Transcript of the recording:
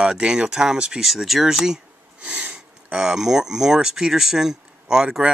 Daniel Thomas, piece of the jersey. Morris Peterson, autograph.